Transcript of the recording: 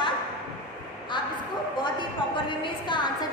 आप इसको बहुत ही प्रॉपर वे में इसका आंसर।